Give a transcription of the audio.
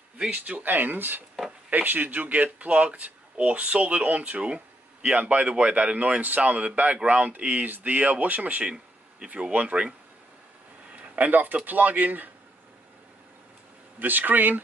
These two ends actually do get plugged or soldered onto. Yeah, and by the way, that annoying sound in the background is the washing machine, if you're wondering. And after plugging the screen